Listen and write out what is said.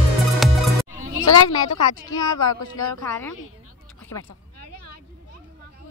So guys मैं तो खा चुकी हूँ और कुछ लोग खा रहे हैं। ओके बैठ जाओ।